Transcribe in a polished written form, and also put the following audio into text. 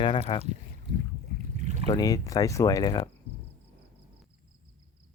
แล้วนะครับ ตัวนี้ไซส์สวยเลยครับ